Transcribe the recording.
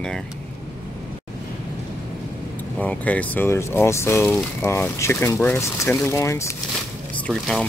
There. Okay, so there's also chicken breast tenderloins. It's 3-pound.